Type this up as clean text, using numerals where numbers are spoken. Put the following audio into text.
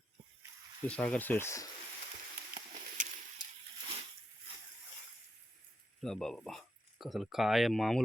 ఇది సాగర్ సీడ్స్. బాబా, అసలు కాయ మామూలు.